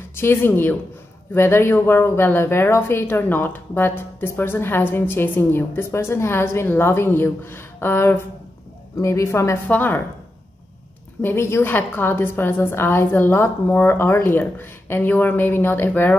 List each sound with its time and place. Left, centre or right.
0.1 s a woman's voice: left
9.7 s speech: left
11.1 s speech: left